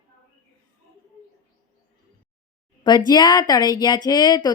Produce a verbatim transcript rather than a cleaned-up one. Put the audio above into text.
ભજીયા તળાઈ ગયા છે તો.